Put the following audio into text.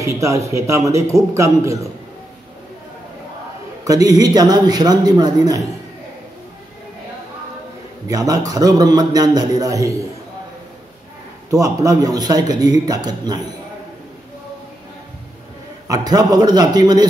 शेतामध्ये खूप काम केलं, कधीही त्यांना विश्रांती मिळाली नाही. ज्याला खरं ब्रह्मज्ञान झालेलं आहे तो आपला व्यवसाय कधीही टाकत नाही. 18 पगड जातीमध्ये.